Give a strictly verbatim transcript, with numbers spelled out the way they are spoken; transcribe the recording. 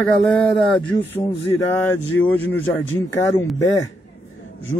Galera, Adilson Zirardi, hoje no Jardim Carumbé.